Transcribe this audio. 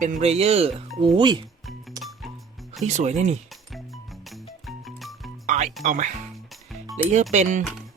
เป็น layer อุ้ย เฮ้ย สวยเนี่ยนี่ ไอเอามา layer เป็น